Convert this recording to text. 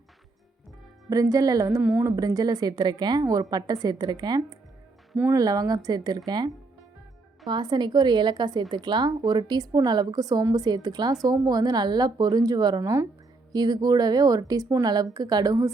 பிரிஞ்சலில் வந்து 3 பிரிஞ்சலை சேர்த்துருக்கேன். ஒரு பட்டை சேர்த்துருக்கேன். 3 லவங்கம் சேர்த்துருக்கேன். வாசனைக்கு ஒரு ஏலக்காய் சேர்த்துக்கலாம். ஒரு டீஸ்பூன் அளவுக்கு சோம்பு சேர்த்துக்கலாம். சோம்பு வந்து நல்லா பொரிஞ்சு வரணும். இது கூடவே ஒரு டீஸ்பூன் அளவுக்கு கடுகும்.